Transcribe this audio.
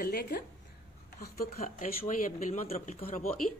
الثلاجة هخفقها شوية بالمضرب الكهربائي.